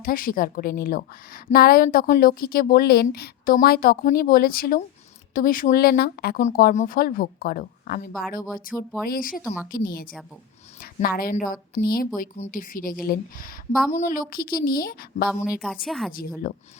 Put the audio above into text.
স্বীকার করে নিল। নারায়ণ তখন লক্ষ্মীকে বললেন, তোমায় তখনই বলেছিলুম, তুমি শুনলে না, এখন কর্মফল ভোগ করো। আমি 12 বছর পরে এসে তোমাকে নিয়ে যাব। নারায়ণ রথ নিয়ে বৈকুণ্ঠে ফিরে গেলেন। বামুন ও লক্ষ্মীকে নিয়ে বামুনের কাছে হাজির হলো।